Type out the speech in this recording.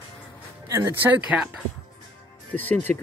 And the toe cap disintegrated.